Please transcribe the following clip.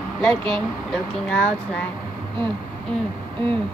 Looking, looking outside.